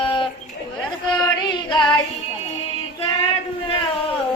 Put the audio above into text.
वरसोडी गाईचा दूध.